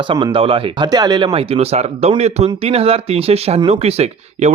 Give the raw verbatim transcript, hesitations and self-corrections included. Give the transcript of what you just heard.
मंदावला आहे. हाती आलेल्या माहितीनुसार दौंड येथून तीन हजार तीनशे शहाण्णव क्युसेक.